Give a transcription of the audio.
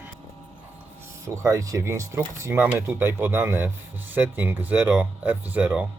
Słuchajcie, w instrukcji mamy tutaj podane setting 0 F0.